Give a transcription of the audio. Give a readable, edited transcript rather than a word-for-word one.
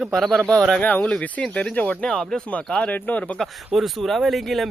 பரபரப்பாக வராங்க. அவங்களுக்கு விஷயம் தெரிஞ்ச உடனே அப்படியே சும்மா கார் எடுத்துன்னு ஒரு பக்கம் ஒரு சூறாவளி கிளம்பி.